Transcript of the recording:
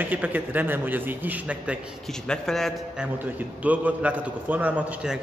Képeket, remélem, hogy ez így is nektek kicsit megfelelt, elmondtam egy dolgot, láthatók a formámat, és tényleg.